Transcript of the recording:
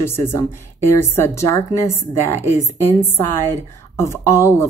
Exorcism. There's a darkness that is inside of all of